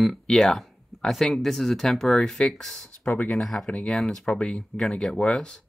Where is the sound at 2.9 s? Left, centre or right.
Left.